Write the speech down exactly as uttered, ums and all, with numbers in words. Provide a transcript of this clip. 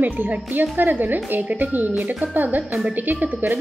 මැටි හට්ටියක් අරගෙන ඒකට හීනියට කපාගත් අඹ ටික එකතු කර.